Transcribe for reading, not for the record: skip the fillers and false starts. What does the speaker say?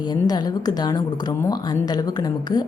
எந்த அளவுக்கு தானம் கொடுக்குறோமோ அந்த அளவுக்கு நமக்கு.